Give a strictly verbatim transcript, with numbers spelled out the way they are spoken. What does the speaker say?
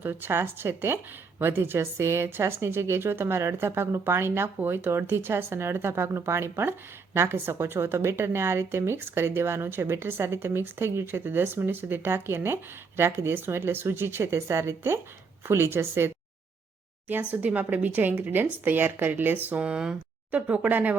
તો છાશ છે તે વધી જશે. છાશની જગ્યાએ જો તમારે અડધા ભાગનું પાણી નાખવું હોય તો અડધી છાશ અને અડધા ભાગનું પાણી પણ નાખી શકો છો. તો બેટરને આ રીતે મિક્સ કરી દેવાનું છે. બેટર સારી રીતે મિક્સ થઈ ગયું છે તો દસ મિનિટ સુધી ઢાંકી અને રાખી દઈશું, એટલે સૂજી છે તે સારી રીતે ફૂલી જશે. ત્યાં સુધીમાં આપણે બીજા ઇન્ગ્રીડિયન્ટ્સ તૈયાર કરી લેશું. તો ઢોકળાને.